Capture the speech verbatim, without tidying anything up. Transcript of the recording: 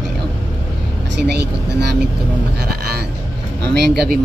Ngayon. Kasi naikot na namin ito nung nakaraan. Mamayang gabi.